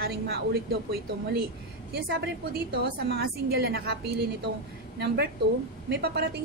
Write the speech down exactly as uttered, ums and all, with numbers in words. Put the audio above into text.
Maulit daw po ito muli. Sinasabi rin po dito sa mga single na nakapili nitong number two, may paparating.